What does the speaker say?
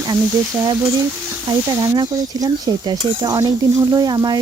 আমি যে সয়াবড়ির কারিটা রান্না করেছিলাম সেটা অনেক দিন হলোই আমার।